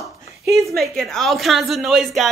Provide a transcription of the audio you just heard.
He's making all kinds of noise, guys.